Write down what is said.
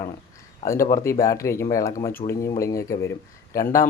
അതിന്റെ പുറത്ത് ഈ ബാറ്ററി വയ്ക്കുമ്പോൾ ഇളക്കുമ്പോൾ ചുളുങ്ങിയും പുളുങ്ങിയൊക്കെ വരും. രണ്ടാം.